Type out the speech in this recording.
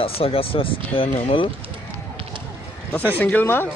Ga·sa ga·sa normal. Na·song single ma?